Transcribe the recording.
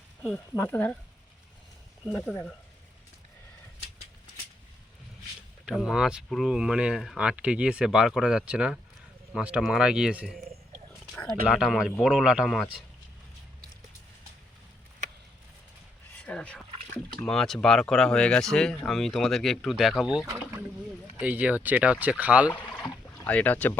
মাথা ধরো, মাথা ধরো। একটা মাছ পুরো মানে আটকে গিয়েছে, বার করা যাচ্ছে না। মাছটা মারা গিয়েছে। লাটা মাছ, বড় লাটা মাছ। মাছ বার করা হয়ে গেছে, আমি তোমাদেরকে একটু দেখাবো। এই যে হচ্ছে, এটা হচ্ছে খাল, আর এটা হচ্ছে।